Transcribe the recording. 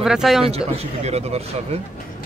Wracając Pan się wybiera do Warszawy?